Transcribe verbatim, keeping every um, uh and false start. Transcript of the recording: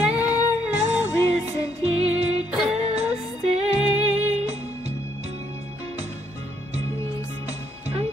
Love isn't here to stay. Please. Ang